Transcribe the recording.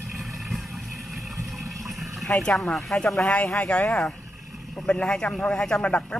200 hả? 200 là hai cái hả? Một bình là 200 thôi, 200 là đặt.